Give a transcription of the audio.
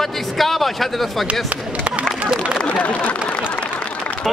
Skaber, ich hatte das vergessen.